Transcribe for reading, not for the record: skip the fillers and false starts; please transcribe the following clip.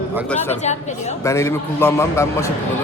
Arkadaşlar Cevap veriyor. Ben elimi kullanmam, ben başa kullanırım.